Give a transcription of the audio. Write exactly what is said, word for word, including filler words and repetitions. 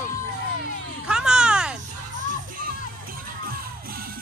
Come on.